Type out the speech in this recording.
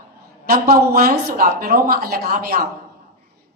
Number 1 ဆိုတာဘယ်တော့မှအလကားမရဘူး။